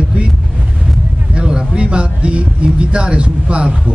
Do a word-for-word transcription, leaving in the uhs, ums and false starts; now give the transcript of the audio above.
Qui. E allora, prima di invitare sul palco